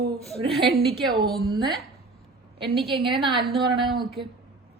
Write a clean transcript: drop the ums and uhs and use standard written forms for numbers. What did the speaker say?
എണ്ണിക്ക ഒന്ന്, എണ്ണിക്ക എങ്ങനെ നാലെന്ന് പറയണ നോക്ക്.